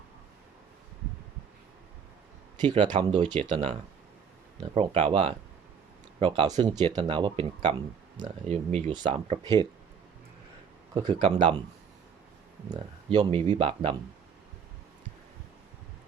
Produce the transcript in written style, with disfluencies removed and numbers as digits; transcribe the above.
ที่กระทำโดยเจตนา นะพระองค์กล่าวว่า เรากล่าวซึ่งเจตนาว่าเป็นกรรมนะมีอยู่3ประเภท ก็คือกรรมดำ นะย่อมมีวิบากดำ